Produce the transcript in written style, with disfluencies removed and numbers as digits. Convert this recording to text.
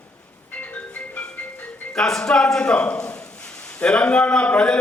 కష్టార్జితం తెలంగాణ ప్రజల.